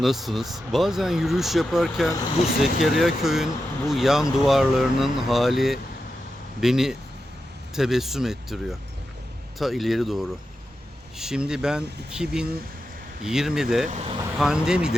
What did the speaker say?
Nasılsınız? Bazen yürüyüş yaparken bu Zekeriyaköy'ün bu yan duvarlarının hali beni tebessüm ettiriyor. Ta ileri doğru. Şimdi ben 2020'de pandemide